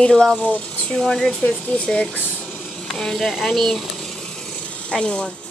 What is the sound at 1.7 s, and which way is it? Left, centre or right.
Speech, left.